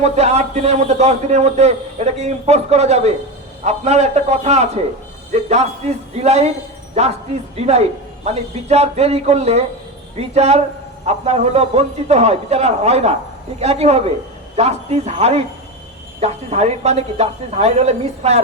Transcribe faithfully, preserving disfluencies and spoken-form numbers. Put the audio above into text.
মধ্যে, আট দিনের মধ্যে, দশ দিনের মধ্যে এটাকে ইম্পোজ করা যাবে। আপনার একটা কথা আছে যে justice delayed justice denied, মানে বিচার দেরি করলে বিচার আপনার হলো বঞ্চিত হয়, বিচার আর হয় না। ঠিক একইভাবে জাস্টিস হারিড, জাস্টিস হারিড মানে কি? জাস্টিস হারিড হলে মিসফায়ার।